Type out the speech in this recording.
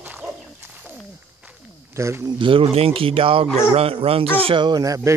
That little dinky dog that runs the show and that big